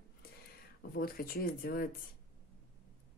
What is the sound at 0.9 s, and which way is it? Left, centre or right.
Speech, left.